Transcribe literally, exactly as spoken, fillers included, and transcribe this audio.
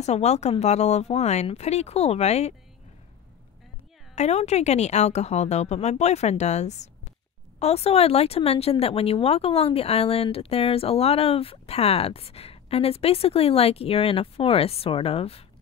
A welcome bottle of wine. Pretty cool, right? I don't drink any alcohol though, but my boyfriend does. Also, I'd like to mention that when you walk along the island, there's a lot of paths, and it's basically like you're in a forest, sort of.